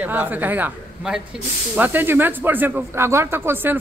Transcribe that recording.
Ah, foi carregar. Mas tem de tudo. O atendimento, por exemplo, agora está acontecendo.